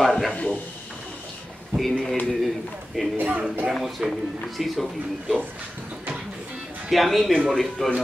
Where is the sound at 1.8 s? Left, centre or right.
Centre.